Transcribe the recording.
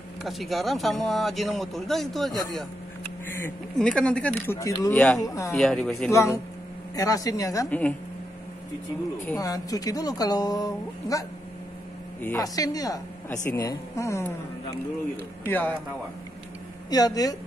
Kasih garam sama Ajinomoto, udah itu aja dia. Ini kan nanti kan dicuci dulu. Iya, nah, iya, dibersihin tuang dulu. Air asinnya kan. Cuci dulu. Oke. Nah, cuci dulu, kalau enggak asin dia. Asin ya. Rendam dulu gitu. Iya. Tawar. Iya, dia.